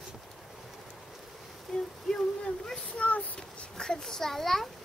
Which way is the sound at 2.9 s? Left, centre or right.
Left.